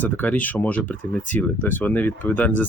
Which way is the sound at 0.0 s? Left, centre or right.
Left.